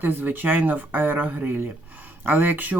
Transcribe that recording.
Звичайно, в аерогрилі. Але якщо